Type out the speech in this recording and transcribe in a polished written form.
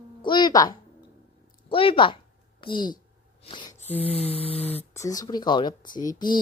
꿀벌, 꿀벌, bee. 즈 소리가 어렵지. Bee.